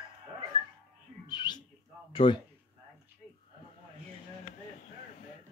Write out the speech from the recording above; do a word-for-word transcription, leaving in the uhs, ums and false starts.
Sir? Shoot, you can call me Troy. that if you like. Hey, I don't want to hear none of this, sir, business.